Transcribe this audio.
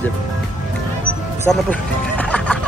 Sana po.